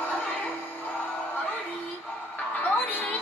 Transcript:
Bodie! Bodie!